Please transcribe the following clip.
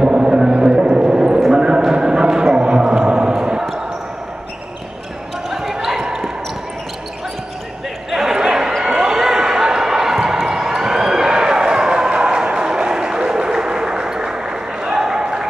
การไป มนัสมัตต่อหา